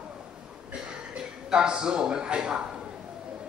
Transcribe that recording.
当时我们害怕。